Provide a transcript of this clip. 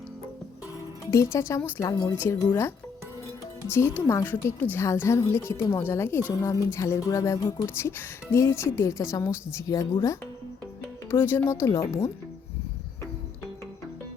1.5 চা চামচ লাল মরিচের গুঁড়া। যেহেতু মাংসটি একটু ঝাল ঝাল হলে খেতে মজা লাগে, এজন্য আমি ঝালের গুঁড়া ব্যবহার করছি। দিয়ে দিচ্ছি 1.5 চা চামচ জিরা গুঁড়া, প্রয়োজন মতো লবণ।